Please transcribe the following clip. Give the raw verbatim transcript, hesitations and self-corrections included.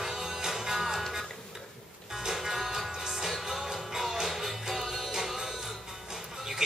You can.